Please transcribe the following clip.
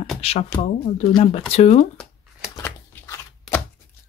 Shuffle. I'll do number 2.